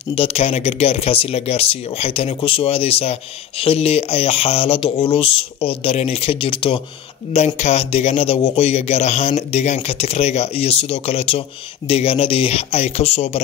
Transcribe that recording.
Dadkana gargaarkaasi la gaarsiiyo. Waxay tani kusoo aadeysaa xili ay xaalad culus oo dareeni ka jirto dhanka deegaanada waqooyiga, gaar ahaan deegaanka Tigrayga iyo sidoo kaleeto deegaanadii ay kasoo.